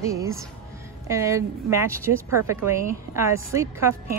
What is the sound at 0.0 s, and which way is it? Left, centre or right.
Speech, centre.